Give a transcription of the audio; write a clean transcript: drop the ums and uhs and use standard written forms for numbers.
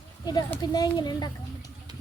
ഇത് പിന്നെ ഇങ്ങനെ ഉണ്ടാക്കാൻ പറ്റില്ല.